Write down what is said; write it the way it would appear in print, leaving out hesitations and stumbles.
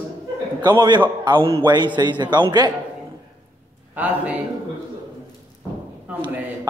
¿Cómo, viejo? A un güey se dice. ¿A un qué? Ah, sí. Hombre.